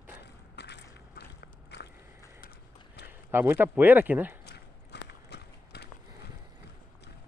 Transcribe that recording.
Tá muita poeira aqui, né?